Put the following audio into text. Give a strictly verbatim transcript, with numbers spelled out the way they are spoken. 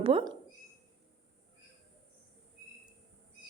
করব।